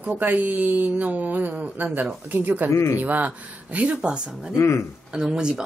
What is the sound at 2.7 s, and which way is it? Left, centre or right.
Speech, left.